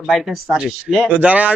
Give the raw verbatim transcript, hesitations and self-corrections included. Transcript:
বাইরের কাছে আসলে। তো যারা।